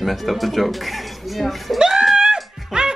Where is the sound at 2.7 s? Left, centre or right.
Right.